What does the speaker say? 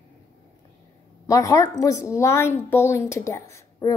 My heart was lime bowling to death.